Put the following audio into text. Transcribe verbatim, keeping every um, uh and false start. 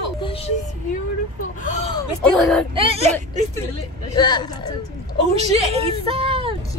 That she's beautiful. Oh my god. Oh shit, ASAP.